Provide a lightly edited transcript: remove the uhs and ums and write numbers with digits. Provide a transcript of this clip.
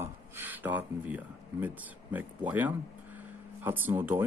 Starten wir mit Maguire, Hudson-Odoi.